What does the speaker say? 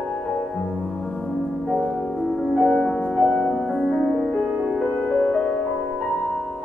(no speech)